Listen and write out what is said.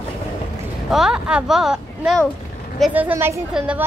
Ó, a avó. Não. Pessoas normais entrando, a avó.